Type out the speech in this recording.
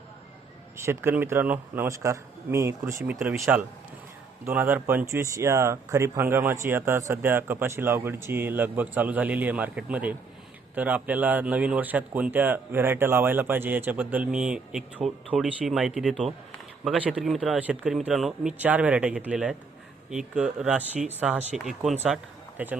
शेतकरी मित्रांनो, नमस्कार. मी कृषी मित्र विशाल. 2025 या खरीप हंगामाची आता सध्या कपाशी लागवडीची लगबग चालू झालेली आहे मार्केटमध्ये. तर आपल्याला नवीन वर्षात कोणत्या व्हेरायट्या लावायला पाहिजे याच्याबद्दल मी एक थोडीशी माहिती देतो. बघा शेतकरी मित्रांनो, मी चार व्हेरायट्या घेतलेल्या आहेत. एक राशी 659, त्याच्या.